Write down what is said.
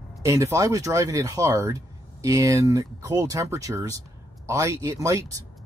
And if I was driving it hard in cold temperatures, it might